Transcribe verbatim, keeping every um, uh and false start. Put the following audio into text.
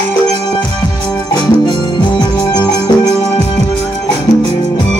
(no speech)